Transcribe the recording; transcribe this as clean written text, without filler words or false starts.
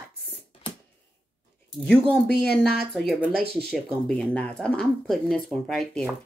You gonna be in knots or your relationship gonna be in knots. I'm putting this one right there.